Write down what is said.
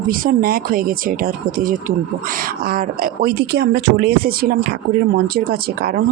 ভীষণ ন্যাক হয়ে গেছে এটার প্রতি যে তুলবো। আর ওইদিকে আমরা চলে এসেছিলাম ঠাকুরের মঞ্চের কাছে, কারণ।